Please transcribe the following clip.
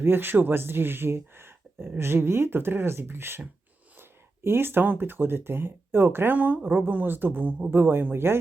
Якщо у вас дріжджі живі, то в 3 рази більше. І ставимо підходити. І окремо робимо здобу. Вбиваємо яйця.